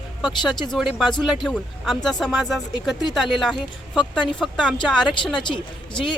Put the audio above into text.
पक्षाचे जोडे बाजूला ठेवून आमचा समाज आज एकत्रित आलेला आहे. फक्त आणि फक्त आमच्या आरक्षणाची जी